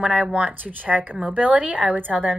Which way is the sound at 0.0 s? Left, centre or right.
Right.